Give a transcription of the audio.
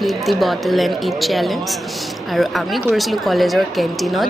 Flip the bottle and eat challenge আৰু আমি কৰিছিলোঁ কলেজৰ কেণ্টিনত।